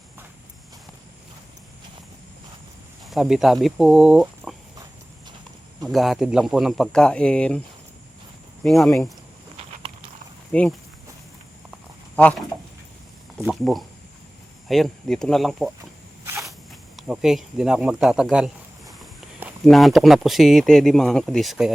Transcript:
Tabi-tabi po. Maghahatid lang po ng pagkain. Ming, ah, Ming. Ming. Ah, tumakbo. Ayun, dito na lang po. Okay, di na ako magtatagal. Inaantok na po si Teddy, mga kadis, kaya.